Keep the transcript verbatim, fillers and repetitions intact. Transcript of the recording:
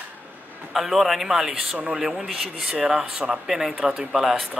Allora animali, sono le undici di sera, sono appena entrato in palestra.